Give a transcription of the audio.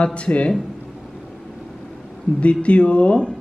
আছে দ্বিতীয়।